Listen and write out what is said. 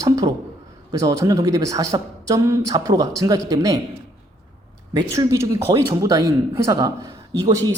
3%, 그래서 전년 동기 대비 44.4%가 증가했기 때문에 매출 비중이 거의 전부 다인 회사가 이것이.